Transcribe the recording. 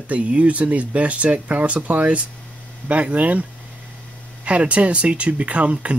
They used in these Bestec power supplies back then had a tendency to become